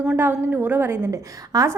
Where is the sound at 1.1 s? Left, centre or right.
Right.